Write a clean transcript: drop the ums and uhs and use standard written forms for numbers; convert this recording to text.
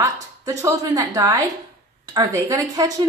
The children that died, are they going to catch